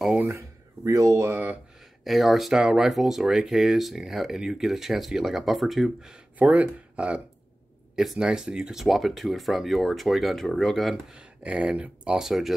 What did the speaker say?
Own real AR style rifles or AKs, and you get a chance to get like a buffer tube for it, it's nice that you can swap it to and from your toy gun to a real gun, and also